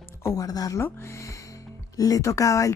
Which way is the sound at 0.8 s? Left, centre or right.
Left.